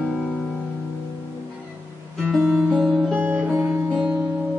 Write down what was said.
(no speech)